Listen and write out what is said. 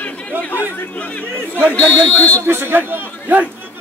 Γιώργη, Γιώργη, Γιώργη, πίσω, πίσω, Γιώργη, Γιώργη.